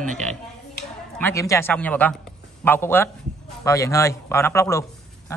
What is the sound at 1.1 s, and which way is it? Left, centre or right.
A man's voice, centre.